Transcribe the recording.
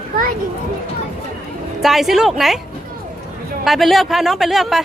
จ่ายสิลูกไหน ไปเลือกพาน้องไปเลือกไป